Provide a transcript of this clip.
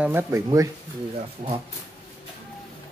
1m70 thì là phù hợp.